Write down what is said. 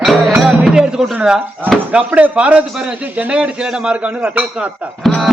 బిడ్డ ఏడ్చుకుంటున్నదా? అప్పుడే పార్వతి పరమేశ్వరి జెండగాడి శిలట మార్గాన్ని రథేసుకుని వస్తా.